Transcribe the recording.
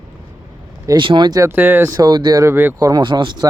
এই সময়টাতে সৌদি আরবে কর্মসংস্থান।